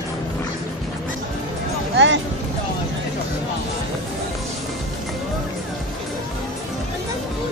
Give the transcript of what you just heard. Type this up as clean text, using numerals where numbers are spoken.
哎。